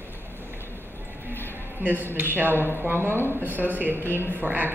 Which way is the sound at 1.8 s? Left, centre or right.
Right.